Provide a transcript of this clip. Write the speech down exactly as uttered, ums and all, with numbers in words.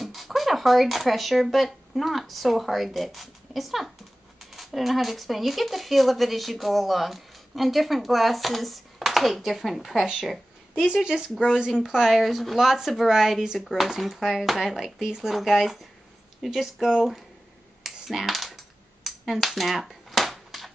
Quite a hard pressure, but not so hard that it's not, I don't know how to explain. You get the feel of it as you go along, and different glasses take different pressure. These are just grossing pliers, lots of varieties of grossing pliers. I like these little guys. You just go snap and snap.